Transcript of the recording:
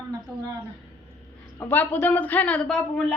बापू दमच खाय ना, तर बापू म्हणलं.